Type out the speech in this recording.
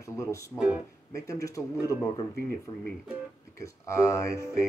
A little smaller. Make them just a little more convenient for me, because I think.